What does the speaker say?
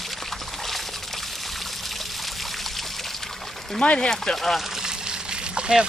We might have to have